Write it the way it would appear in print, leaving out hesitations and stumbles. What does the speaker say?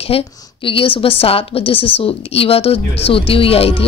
है, क्योंकि ये सुबह 7 बजे से ईवा तो सोती हुई आई थी।